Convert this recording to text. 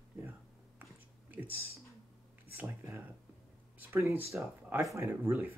Yeah, it's like that. It's pretty neat stuff. I find it really